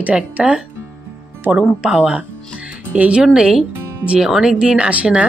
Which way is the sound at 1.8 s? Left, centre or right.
Centre.